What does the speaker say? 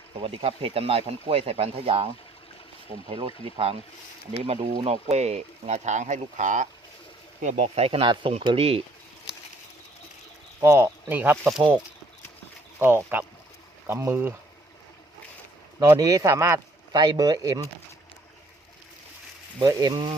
สวัสดีครับเพจจำหน่ายพันธุ์กล้วยสายพันธุ์ทะยาง ผมไพโรจน์ศิริพันธ์อันนี้มาดูหน่อกล้วยงาช้างให้ลูกค้า เพื่อบอกไซส์ขนาดส่งเคอรี่ ก็นี่ครับสะโพก ก็กับ กำมือ หน่อนี้สามารถใส่เบอร์ M เบอร์ M